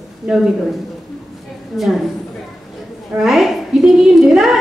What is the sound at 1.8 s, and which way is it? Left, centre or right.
Speech, centre.